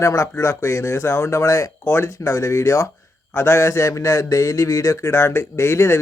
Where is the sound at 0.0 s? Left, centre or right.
Left.